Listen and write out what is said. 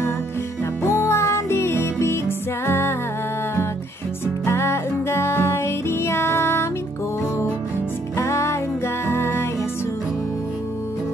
Napuan di pigsak, sik-a enggay di amin ko, sik-a enggay Jesus.